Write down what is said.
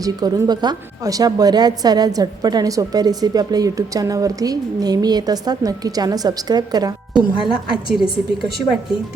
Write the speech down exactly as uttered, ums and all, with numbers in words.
करून बघा. अशा बऱ्याच साऱ्या झटपट आणि सोप्या रेसिपी आपल्या यूट्यूब चॅनलवरती नेहमी येत असतात. नक्की चॅनल सबस्क्राईब करा. तुम्हाला आजची रेसिपी कशी वाटली?